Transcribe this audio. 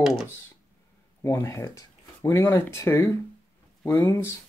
4s. 1 hit. Wounding on a 2. Wounds.